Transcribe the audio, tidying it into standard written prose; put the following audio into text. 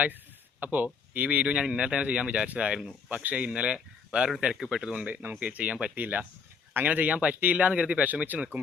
അപ്പോൾ ഈ വീഡിയോ ഞാൻ ഇന്നലെ തന്നെ ചെയ്യാൻ വിചാരിച്ചതായിരുന്നു. പക്ഷേ ഇന്നലെ വേറൊരു തിരക്കിപ്പെട്ടതുകൊണ്ട് നമുക്ക് ചെയ്യാൻ പറ്റിയില്ല. അങ്ങനെ ചെയ്യാൻ പറ്റിയില്ല എന്ന് കരുതി വിഷമിച്ച്.